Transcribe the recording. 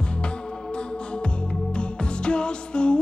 It's just the